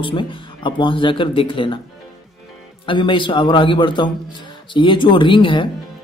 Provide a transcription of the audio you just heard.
में, आप वहां से जाकर देख लेना। अभी मैं इसमें और आगे बढ़ता हूँ। ये जो रिंग है।